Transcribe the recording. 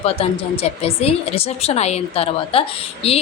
అని చెప్పేసి రిసెప్షన్ అయిన తర్వాత ఈ.